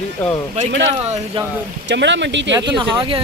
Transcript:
भाई क्या चमड़ा मंडी। मैं तो नहा गया।